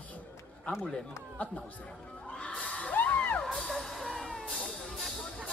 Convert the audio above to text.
Amulem ad nauseam.